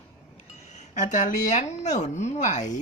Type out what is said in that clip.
อาจจะเลี้ยงหนุนไหว